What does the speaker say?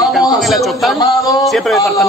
Cantón El Achotal, siempre departamento.